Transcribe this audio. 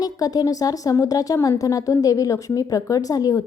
कथेनुसार समुद्राच्या मंथनातून देवी लक्ष्मी प्रकट झाली होती.